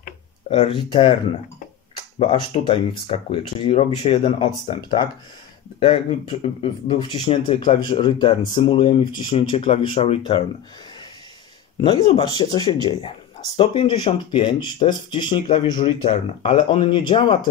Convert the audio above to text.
Return, bo aż tutaj mi wskakuje, czyli robi się jeden odstęp, tak? Jakby był wciśnięty klawisz Return, symuluje mi wciśnięcie klawisza Return. No i zobaczcie, co się dzieje. 155 to jest wciśnij klawisz Return, ale on nie działa.